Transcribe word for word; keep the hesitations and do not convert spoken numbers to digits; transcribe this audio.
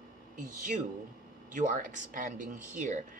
You, you are expanding here.